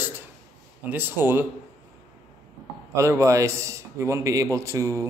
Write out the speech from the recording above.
On this hole, otherwise we won't be able to